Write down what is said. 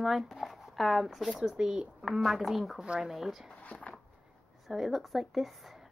Line. So this was the magazine cover I made. So it looks like this.